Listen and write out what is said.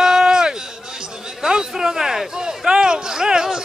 W tą stronę! Tą, w lewo!